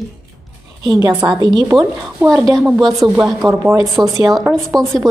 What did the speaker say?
Hingga saat ini pun, Wardah membuat sebuah corporate social responsibility.